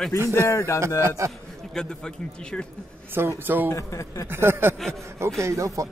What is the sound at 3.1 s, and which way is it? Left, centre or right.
Speech, right.